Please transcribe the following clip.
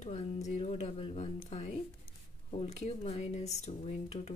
10115 whole cube minus 2 into 2.